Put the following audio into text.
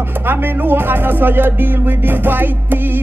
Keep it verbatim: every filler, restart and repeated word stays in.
I mean, no, I know so you deal with the white people.